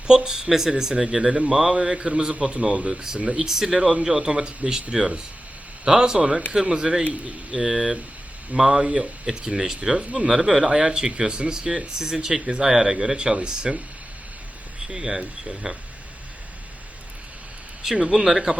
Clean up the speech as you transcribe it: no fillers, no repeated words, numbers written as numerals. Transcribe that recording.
Pot meselesine gelelim. Mavi ve kırmızı potun olduğu kısımda iksirleri önce otomatikleştiriyoruz. Daha sonra kırmızı ve maviyi etkinleştiriyoruz. Bunları böyle ayar çekiyorsunuz ki sizin çektiğiniz ayara göre çalışsın. Bir şey geldi şöyle. Heh. Şimdi bunları kapat.